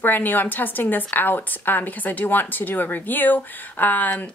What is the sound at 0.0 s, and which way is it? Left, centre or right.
A woman's voice, left.